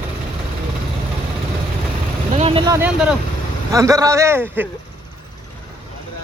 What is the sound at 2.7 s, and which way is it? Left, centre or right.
A man's voice, centre.